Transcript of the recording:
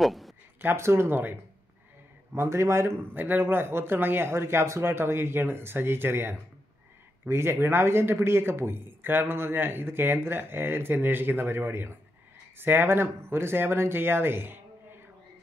Capsule എന്ന് പറയും. മന്ത്രിമാരും എല്ലാവരും കൂടെ ഒത്തിണങ്ങിയ ഒരു ക്യാപ്സൂളായിട്ട് ഇറങ്ങിയിരിക്കുകയാണ് സജി ചെറിയാനും. വീണാ വിജയന്റെ പിടിയൊക്കെ പോയി. കാരണം എന്ന് പറഞ്ഞാൽ ഇത് കേന്ദ്ര ഏജൻസി അന്വേഷിക്കുന്ന പരിപാടിയാണ്. ഒരു സേവനം ചെയ്യാതെ.